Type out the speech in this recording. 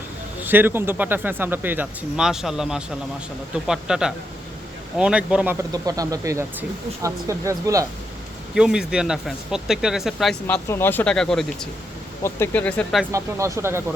সেরকম দোপাট্টা ফ্রেন্ডস আমরা পেয়ে যাচ্ছি। মাশাআল্লাহ মাশাআল্লাহ মাশাআল্লাহ, দোপাট্টাটা অনেক বড় মাপের দোপাট্টা আমরা পেয়ে যাচ্ছি। আজকের ড্রেসগুলা কেউ মিস দেন না ফ্রেন্ডস। প্রত্যেকটা ড্রেসের প্রাইস মাত্র 900 টাকা করে দিচ্ছি। প্রত্যেকটা ড্রেসের প্রাইস মাত্র 900 টাকা করে।